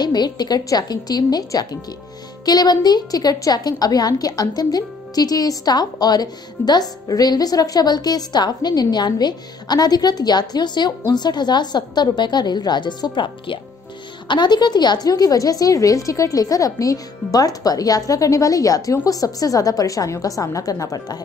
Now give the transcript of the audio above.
में ticket checking team ने checking की। किलेबंदी टिकट चेकिंग अभियान के अंतिम दिन टीटीई स्टाफ और 10 रेलवे सुरक्षा बल के स्टाफ ने 99 अनाधिकृत यात्रियों से 59,070 रुपए का रेल राजस्व प्राप्त किया। अनाधिकृत यात्रियों की वजह से रेल टिकट लेकर अपनी बर्थ पर यात्रा करने वाले यात्रियों को सबसे ज्यादा परेशानियों का सामना करना पड़ता है।